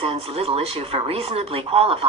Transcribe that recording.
Little issue for reasonably qualified.